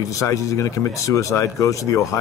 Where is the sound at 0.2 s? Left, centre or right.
Left.